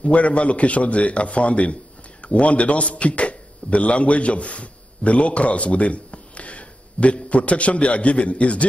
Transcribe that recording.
Wherever location they are found in, one, they don't speak the language of the locals within. The protection they are given is